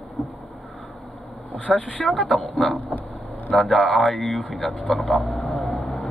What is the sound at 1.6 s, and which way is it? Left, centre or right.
Speech, left.